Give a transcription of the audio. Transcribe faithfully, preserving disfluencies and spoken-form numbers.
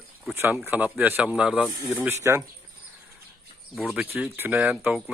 Uçan kanatlı yaşamlardan girmişken buradaki tüneyen tavuklar.